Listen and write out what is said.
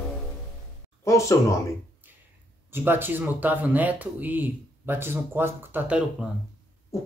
Qual o seu nome? De batismo Otávio Neto e batismo cósmico Tata Aeroplano. O